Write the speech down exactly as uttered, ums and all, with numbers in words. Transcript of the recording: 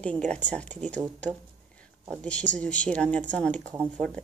Ringraziarti di tutto. Ho deciso di uscire dalla mia zona di comfort.